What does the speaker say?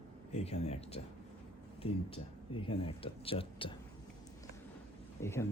এইখানে একটা, তিনটা, এইখানে একটা, চারটা, এখান।